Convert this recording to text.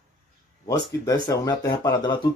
Voz que desce é homem, a terra para dela, tudo.